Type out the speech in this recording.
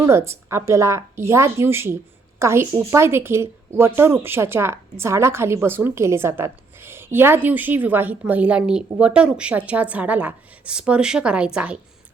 म्हणूनच आपल्याला ह्या दिवशी काही उपाय देखील वटवृक्षाच्या झाडाखाली बसून केले जातात. या दिवशी विवाहित महिलांनी वटवृक्षाच्या झाडाला स्पर्श करायचा आहे.